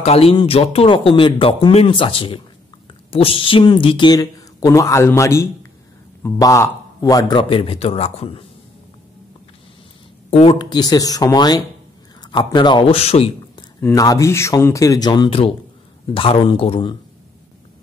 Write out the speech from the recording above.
কালীন যত রকমের ডকুমেন্টস আছে পশ্চিম দিকের কোনো আলমারি বা ওয়ার্ড্রপের ভেতর রাখুন। কোর্ট কেসের সময় আপনারা অবশ্যই নাভি শঙ্খের যন্ত্র ধারণ করুন।